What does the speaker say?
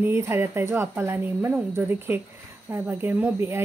Tariataijok apalani gimin ong·jode cake maibagenmo be·a.